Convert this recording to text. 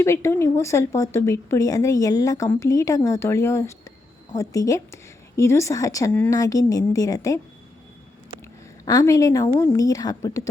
ಬಿಟ್ಟು ನೀವು ಸ್ವಲ್ಪ ಹೊತ್ತು ಬಿಟ್ಬಿಡಿ. ಅಂದರೆ ಎಲ್ಲ ಕಂಪ್ಲೀಟಾಗಿ ನಾವು ತೊಳೆಯೋ ಹೊತ್ತಿಗೆ ಇದು ಸಹ ಚೆನ್ನಾಗಿ ನೆಂದಿರತ್ತೆ. ಆಮೇಲೆ ನಾವು ನೀರು ಹಾಕ್ಬಿಟ್ಟು.